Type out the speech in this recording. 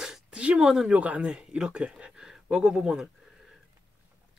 드시면은 욕 안 해. 이렇게 먹어보면은.